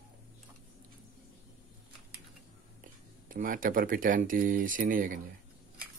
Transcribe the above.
Cuma ada perbedaan di sini ya kan ya.